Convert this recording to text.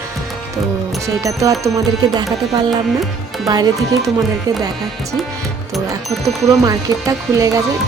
তো সেইটা তো আর তোমাদেরকে দেখাতে পারলাম না, বাইরে থেকেই তোমাদেরকে দেখাচ্ছি। তো এখন তো পুরো মার্কেটটা খুলে গেছে।